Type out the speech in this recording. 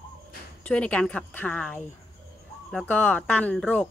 ช่วยในการขับถ่าย แล้วก็ต้านโรค